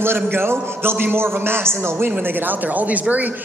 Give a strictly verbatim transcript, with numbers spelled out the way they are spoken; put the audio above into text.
Let them go, they'll be more of a mass and they'll win when they get out there. All these very